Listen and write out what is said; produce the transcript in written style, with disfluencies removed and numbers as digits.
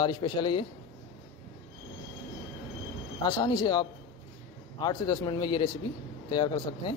Special है ये। आसानी से आप 8 से 10 मिनट में ये रेसिपी तैयार कर सकते हैं।